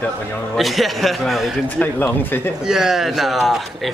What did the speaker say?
Up when you're on the way as well. It didn't take long for you. Yeah, nah.